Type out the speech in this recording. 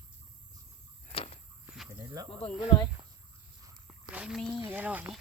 ไปได้แล้ว มาเบิ่งดูเลย ร้อยมีได้ร้อย